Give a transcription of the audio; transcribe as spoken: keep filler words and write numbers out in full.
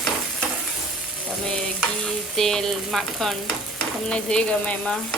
તમે ઘી, તેલ, માખણ, તમને જે ગમે એમાં.